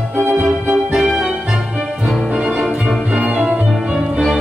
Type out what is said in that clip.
(no speech)